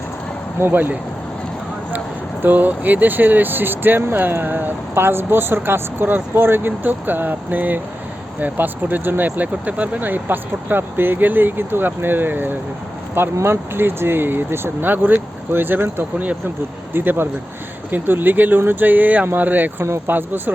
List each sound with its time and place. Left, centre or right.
0.6 s speech: right
2.4 s speech: right
13.3 s speech: right